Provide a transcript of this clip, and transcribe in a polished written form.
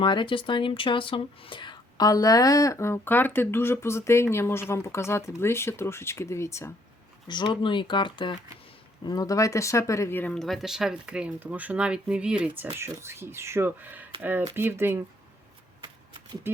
Марять останнім часом. Але карти дуже позитивні, я можу вам показати ближче трошечки, дивіться. Жодної карти. Ну, давайте ще перевіримо, давайте ще відкриємо, тому що навіть не віриться, що південь.